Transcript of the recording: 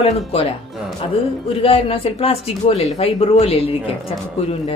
നിൽക്കോല. അത് ഒരു കാരണം വെച്ചാൽ പ്ലാസ്റ്റിക് പോലെയല്ലേ, ഫൈബർ പോലെയല്ലേ ഇരിക്കുക ചക്കക്കുരുവിന്റെ.